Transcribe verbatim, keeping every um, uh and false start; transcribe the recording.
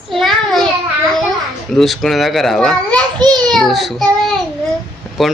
దూసుకునేదాకా రావా? దూసు.